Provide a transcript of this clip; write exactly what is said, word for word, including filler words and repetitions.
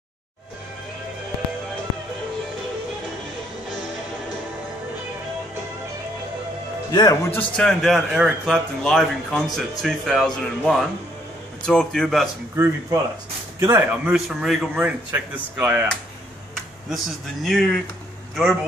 Yeah, we'll just turn down Eric Clapton Live in Concert two thousand and one and talk to you about some groovy products. G'day, I'm Moose from Regal Marine, and check this guy out. This is the new Doble.